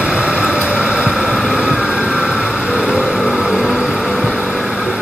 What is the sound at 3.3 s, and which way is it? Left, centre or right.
Vehicle, centre.